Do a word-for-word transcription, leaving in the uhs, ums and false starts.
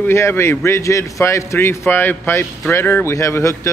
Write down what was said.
We have a Ridgid five three five pipe threader. We have it hooked up.